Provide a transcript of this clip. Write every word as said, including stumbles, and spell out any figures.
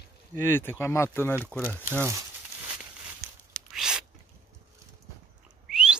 Eita, quase matando ele do coração.